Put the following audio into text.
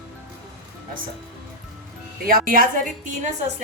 असं. या जरी तीनच असल्या.